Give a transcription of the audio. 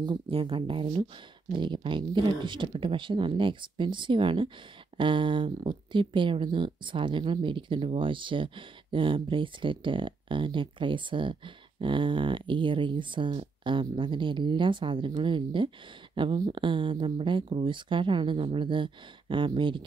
ഞാൻ കണ്ടായിരുന്നു. അതെനിക്ക് ഭയങ്കരമായിട്ട് ഇഷ്ടപ്പെട്ടു. പക്ഷേ നല്ല എക്സ്പെൻസീവാണ്. ഒത്തിരി പേര് അവിടെ നിന്ന് സാധനങ്ങൾ മേടിക്കുന്നുണ്ട്. Watch, bracelet, necklace, earrings, അങ്ങനെ എല്ലാ സാധനങ്ങളും ഉണ്ട്. അപ്പം നമ്മുടെ ക്രൂയിസ് കാർഡാണ് നമ്മളത് മേടിക്കുന്നത്.